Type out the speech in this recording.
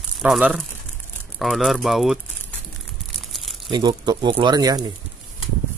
Roller baut. Ini gue keluarin ya nih.